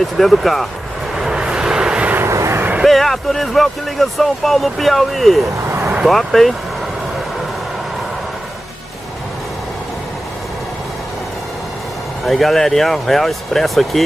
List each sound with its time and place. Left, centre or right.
0.0 s speech: centre
1.1 s vehicle: centre
2.2 s vehicle: right
2.8 s speech: centre
12.3 s speech: centre